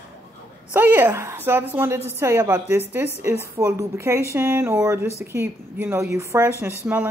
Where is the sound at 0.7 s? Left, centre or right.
Centre.